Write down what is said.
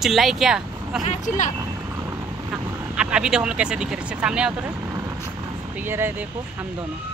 चिल्लाई क्या? हाँ, चिल्ला। हाँ, आप अभी देखो हम लोग कैसे दिख रहे हैं, सामने आओ तो रहे। तो ये रहे देखो हम दोनों।